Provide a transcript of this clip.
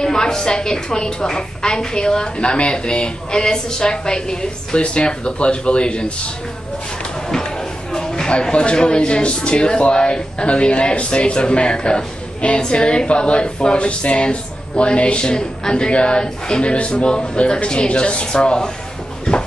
March 2nd, 2012. I'm Kayla. And I'm Anthony. And this is Sharkbite News. Please stand for the Pledge of Allegiance. I pledge allegiance to the flag of the United States of America and to the republic for which it stands, one nation, under God, indivisible, with liberty and justice for all.